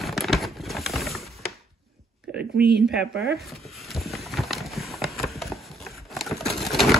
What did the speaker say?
Got a green pepper.